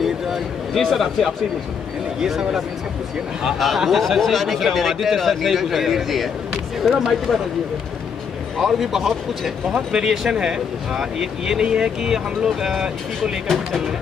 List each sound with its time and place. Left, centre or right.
0.7 s a man's voice: centre
3.5 s a man's voice: centre
8.5 s a man's voice: centre
9.7 s speech: centre